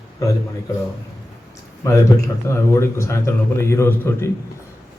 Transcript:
రాజమణి ఇక్కడ మాదిరిపేట నడుస్తుంది. అవి కూడా ఇంకో సాయంత్రం లోపల ఈ రోజుతోటి.